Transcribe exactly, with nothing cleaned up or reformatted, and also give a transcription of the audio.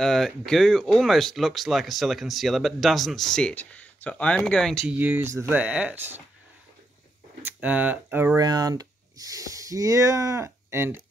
Uh, goo almost looks like a silicone sealer, but doesn't set. So I'm going to use that uh, around here and